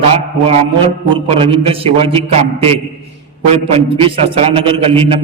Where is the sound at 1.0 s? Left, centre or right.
Centre.